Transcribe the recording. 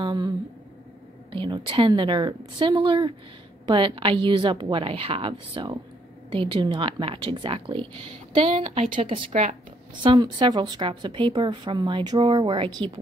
10 that are similar, but I use up what I have, so they do not match exactly. Then I took a scrap, several scraps of paper from my drawer where I keep